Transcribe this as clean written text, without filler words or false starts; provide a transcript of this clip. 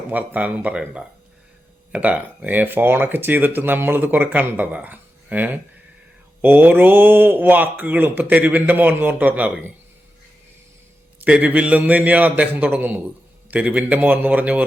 വർത്താനം പറയണ്ട കേട്ടാ. ഫോണൊക്കെ ചെയ്തിട്ട് നമ്മളിത് കുറെ കണ്ടതാ. ഓരോ വാക്കുകളും ഇപ്പൊ തെരുവിന്റെ മോൻ എന്ന് പറഞ്ഞിട്ട് പറഞ്ഞ ഇറങ്ങി. തെരുവിൽ നിന്ന് തന്നെയാണ് അദ്ദേഹം തുടങ്ങുന്നത്. തെരുവിന്റെ മോൻ എന്ന് പറഞ്ഞ.